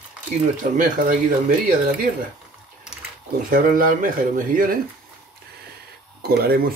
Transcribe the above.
Y nuestra almeja de aquí de Almería, de la tierra. Cuando se abran las almejas y los mejillones, colaremos.